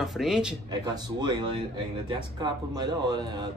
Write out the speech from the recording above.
Na frente. É que a sua ainda tem as capas mais da hora, né?